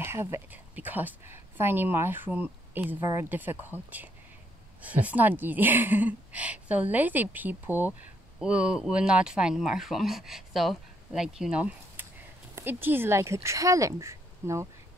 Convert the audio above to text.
Have it because finding mushroom is very difficult. It's not easy. So lazy people will not find mushrooms. So like, it is like a challenge.